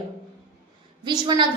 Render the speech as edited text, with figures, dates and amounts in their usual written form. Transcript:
વિશ્વના.